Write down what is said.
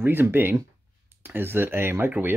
Reason being is that a microwave